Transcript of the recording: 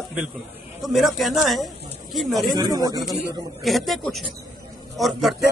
बिल्कुल। तो मेरा कहना है कि नरेंद्र मोदी जी कहते कुछ है और करते।